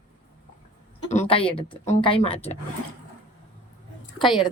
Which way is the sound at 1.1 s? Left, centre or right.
Centre.